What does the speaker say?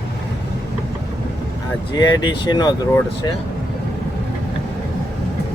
આ જીઆઈડીસીનો જ રોડ છે.